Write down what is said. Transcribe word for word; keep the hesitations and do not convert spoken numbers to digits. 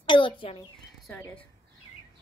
It looks yummy, so it is.